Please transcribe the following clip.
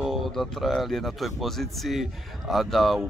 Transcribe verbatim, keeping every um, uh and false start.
Da Trajal je na toj poziciji, a da u